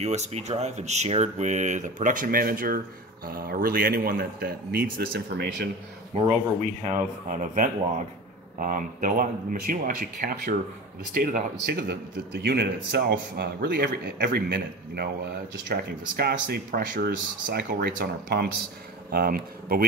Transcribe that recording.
USB drive and shared with a production manager or really anyone that needs this information. Moreover, we have an event log that the machine will actually capture the state of the unit itself really every minute. You know, just tracking viscosity, pressures, cycle rates on our pumps. But we